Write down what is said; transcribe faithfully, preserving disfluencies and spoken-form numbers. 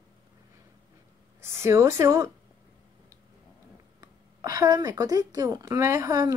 少少香味，嗰啲叫咩香味？